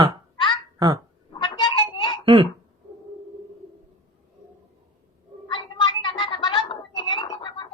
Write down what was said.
ಹಾ. ಸತ್ಯ ಹೇಳಿ. ಹ್ಮ್. ಅಲ್ಲಿ ಮಾಡಿ ನನ್ನ ಬಲವಂತ.